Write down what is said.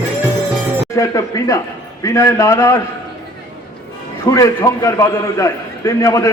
একটা বীণা, বীণায় নানা সুরে ঝঙ্কার বাজানো যায়, তেমনি আমাদের।